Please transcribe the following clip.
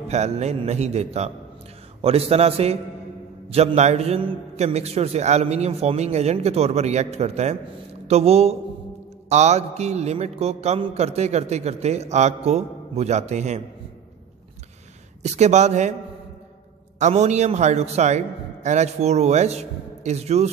फैलने नहीं देता। और इस तरह से जब नाइट्रोजन के मिक्सचर से aluminium foaming agent के तौर पर रिएक्ट करता है तो वो आग की लिमिट को कम करते करते करते आग को बुझाते हैं। इसके बाद है ammonium hydroxide NH4OH is used।